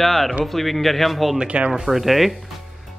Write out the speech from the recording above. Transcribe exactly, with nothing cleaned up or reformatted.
Dad, hopefully we can get him holding the camera for a day.